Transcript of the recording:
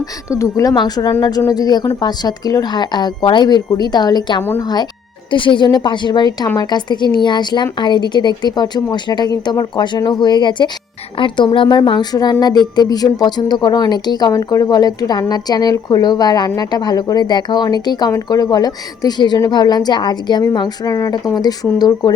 তো 2 কিলো মাংস রান্নার জন্য যদি এখন 5-7 কিলোর কড়াই বের করি তাহলে কেমন হয়? তো সেই জন্য পাশের বাড়ির ঠামার কাছ থেকে নিয়ে আসলাম। আর এদিকে দেখতেই পাচ্ছ মশলাটা কিন্তু আমার কষানো হয়ে গেছে। আর তোমরা আমার মাংস রান্না দেখতে ভীষণ পছন্দ করো, অনেকেই কমেন্ট করে বলো একটু রান্নার চ্যানেল খোলো বা রান্নাটা ভালো করে দেখাও, অনেকেই কমেন্ট করে বলো। তো সেই জন্য ভাবলাম যে আজকে আমি মাংস রান্নাটা তোমাদের সুন্দর করে।